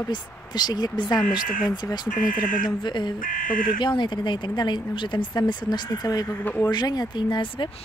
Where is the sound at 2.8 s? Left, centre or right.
Left.